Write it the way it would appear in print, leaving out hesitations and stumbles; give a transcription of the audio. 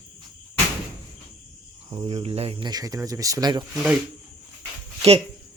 আউযুবিল্লাহি মিনাশ শাইতানির রাজিম, বিসমিল্লাহির রহমানির রহিম। কে?